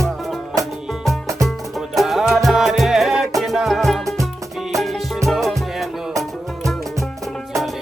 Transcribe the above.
পানি। খোদার এক নাম কৃষ্ণ কেন গো জলে।